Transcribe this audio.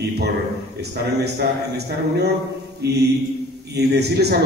Y por estar en esta reunión y decirles a los